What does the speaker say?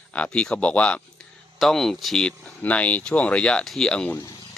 พี่เขาบอกว่า ต้องฉีดในช่วงระยะที่องุ่น